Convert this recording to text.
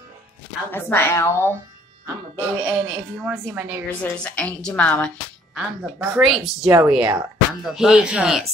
That's my owl. I'm the butler. And if you want to see my niggers, there's Aunt Jemima. I'm the butler. Creeps Joey out. I'm the He can't.